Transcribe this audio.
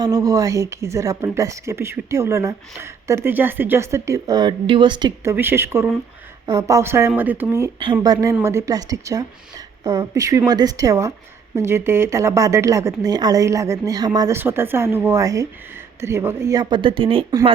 अनुभव आहे की जर आपण प्लॅस्टिकच्या पिशवीत ठेवलं ना तर ते जास्तीत जास्त दिवस टिकतं. विशेष करून पावसाळ्यामध्ये तुम्ही बरण्यांमध्ये प्लॅस्टिकच्या पिशवीमध्येच ठेवा, म्हणजे ते त्याला बादड लागत नाही, आळही लागत नाही. हा माझा स्वतःचा अनुभव आहे. तर हे बघा, या पद्धतीने.